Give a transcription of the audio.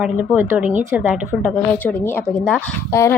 പോയി തുടങ്ങി. ചെറുതായിട്ട് ഫുഡൊക്കെ കഴിച്ചു തുടങ്ങി. അപ്പോൾ എന്താ.